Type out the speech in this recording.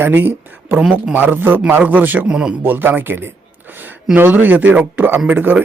यांनी प्रमुख मार्गदर्शक म्हणून बोलताना केले. नळदुर्ग येथे डॉक्टर आंबेडकर.